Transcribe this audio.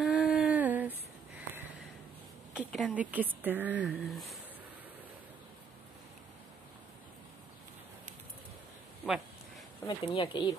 Qué grande que estás. Bueno, yo me tenía que ir.